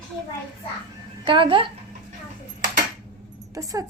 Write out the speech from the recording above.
ठेवायचा. का ग? तसंच.